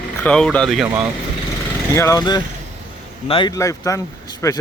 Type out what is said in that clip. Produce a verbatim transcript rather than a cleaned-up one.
Crowd அதிகமாகும். இங்கே வந்து நைட் லைஃப் தான் ஸ்பெஷல்.